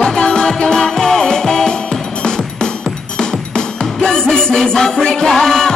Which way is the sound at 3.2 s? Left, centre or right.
Centre.